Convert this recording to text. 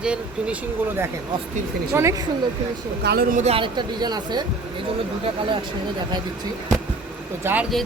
ফিনিশিংগুলো দেখেন, অস্থির ফিনিশিং, অনেক সুন্দর ফিনিশিং। কালোর মধ্যে আরেকটা ডিজাইন আছে, এই জন্য দুটা কালো একসঙ্গে দেখাই দিচ্ছি। তো যার যে